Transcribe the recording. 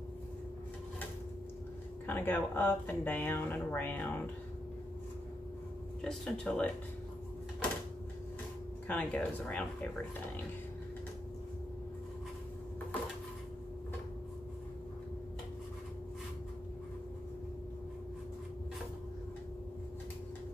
Kind of go up and down and around just until it kind of goes around everything.